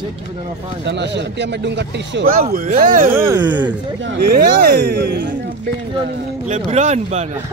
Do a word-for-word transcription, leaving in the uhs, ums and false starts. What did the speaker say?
Tanashati amedunga tisho. Wewe. Hey. LeBron bana.